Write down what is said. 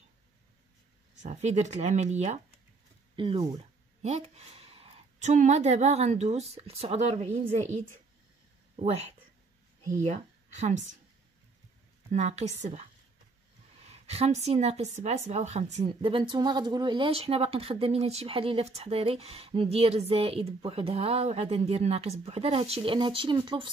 صافي، درت العملية الأولى ياك. ثم دابا غندوز ل 49 زائد 1 هي 50 ناقص 7، 50 ناقص 7 57. دابا نتوما غتقولوا علاش حنا باقيين خدامين هادشي بحال الا في التحضيري ندير زائد بوحدها وعاد ندير ناقص بوحدها؟ راه هادشي لأن هادشي اللي مطلوب. في.